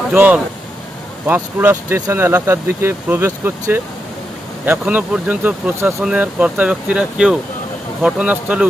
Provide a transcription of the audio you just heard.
জল পাঁশকুড়া স্টেশন এলাকার দিকে প্রবেশ করছে। এখনও পর্যন্ত প্রশাসনের কর্তা ব্যক্তিরা কেউ ঘটনাস্থলে।